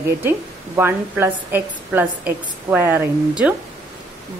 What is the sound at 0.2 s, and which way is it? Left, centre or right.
Speech, centre.